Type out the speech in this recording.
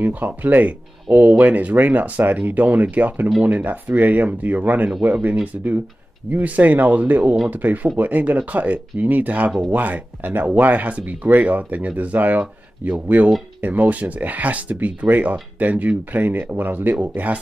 You can't play. Or when it's rain outside and you don't want to get up in the morning at 3 a.m. and do your running or whatever it needs to do. You saying I was little, I want to play football ain't going to cut it. You need to have a why. And that why has to be greater than your desire, your will, emotions. It has to be greater than you playing it when I was little. It has